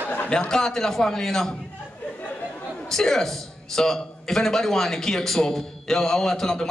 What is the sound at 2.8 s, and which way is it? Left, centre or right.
A man's voice, centre.